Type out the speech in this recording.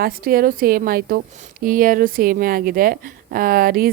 Last year same ಆಯಿತು, ಈ year ಸೇಮೇ ಆಗಿದೆ.